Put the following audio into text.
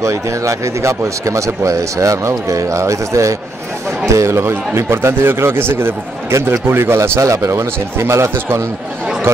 Y tienes la crítica, pues qué más se puede desear, ¿no? Porque a veces lo importante yo creo que es que entre el público a la sala, pero bueno, si encima lo haces con